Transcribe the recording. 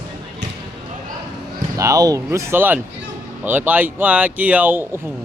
แล้วรุสลัน เปิดไปมาเกี่ยวโอ้โห